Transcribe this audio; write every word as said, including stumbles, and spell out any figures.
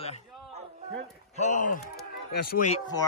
Oh, let's wait for.